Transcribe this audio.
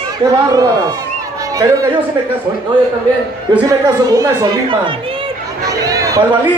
Qué bárbaras. Carioca, yo sí me caso, ¿eh? No, yo también. Yo sí me caso con una de Solima. Palvalí.